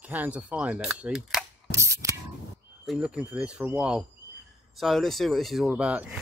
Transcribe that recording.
Can to find, actually. Been looking for this for a while. So let's see what this is all about.